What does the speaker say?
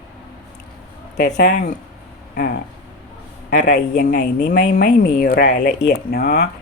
แต่สร้าง อะไรยังไงนี่ไม่มีรายละเอียดเนาะ